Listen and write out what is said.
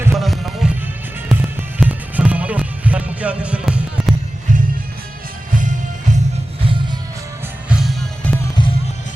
ముఖ్య అతిథులు.